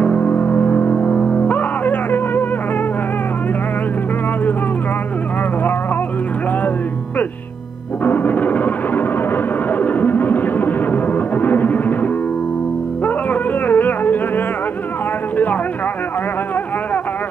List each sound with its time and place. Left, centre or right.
0.0 s music: left
8.0 s music: left
15.3 s a sound: left